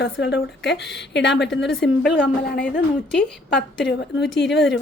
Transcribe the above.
ഡ്രസ്സുകളുടെ കൂടെയൊക്കെ ഇടാൻ പറ്റുന്നൊരു സിമ്പിൾ കമ്മലാണ് ഇത്. 110 രൂപ, 120 രൂപ.